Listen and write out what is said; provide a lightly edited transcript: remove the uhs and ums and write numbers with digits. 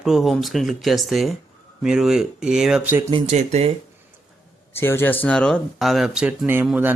To home screen click చేస్తే మీరు ఏ website నుంచి అయితే సేవ్ చేస్తున్నారో ఆ వెబ్సైట్ నేమ్, దాని.